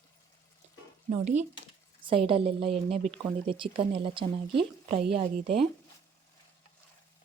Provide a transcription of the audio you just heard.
ನೋಡಿ, ಸೈಡಲ್ಲೆಲ್ಲ ಎಣ್ಣೆ ಬಿಟ್ಕೊಂಡಿದೆ, ಚಿಕನ್ ಎಲ್ಲ ಚೆನ್ನಾಗಿ ಫ್ರೈ ಆಗಿದೆ.